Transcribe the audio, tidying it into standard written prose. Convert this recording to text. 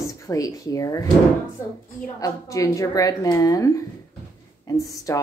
Plate here of gingerbread men and star.